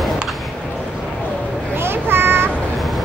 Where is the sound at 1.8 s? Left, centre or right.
Right.